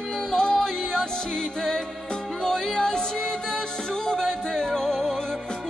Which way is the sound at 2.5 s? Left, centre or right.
Centre.